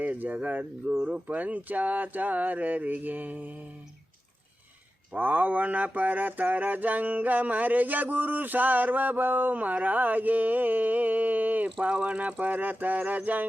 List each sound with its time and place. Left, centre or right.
0.0 s mantra: right
5.1 s mantra: right